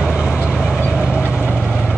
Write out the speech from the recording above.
(no speech)